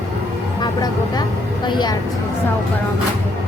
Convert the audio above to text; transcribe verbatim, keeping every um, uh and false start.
આપણા ગોટા તૈયાર છે સર્વ કરવા માટે.